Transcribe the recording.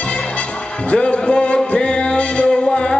Just walk in the